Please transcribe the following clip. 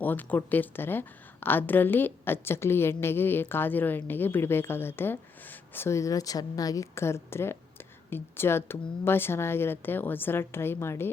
ಒಂದು ಕೊಟ್ಟಿರ್ತಾರೆ, ಅದರಲ್ಲಿ ಆ ಚಕ್ಕುಲಿ ಎಣ್ಣೆಗೆ, ಕಾದಿರೋ ಎಣ್ಣೆಗೆ ಬಿಡಬೇಕಾಗತ್ತೆ. ಸೊ ಇದನ್ನು ಚೆನ್ನಾಗಿ ಕರೆದ್ರೆ ನಿಜ ತುಂಬ ಚೆನ್ನಾಗಿರುತ್ತೆ. ಒಂದ್ಸಲ ಟ್ರೈ ಮಾಡಿ.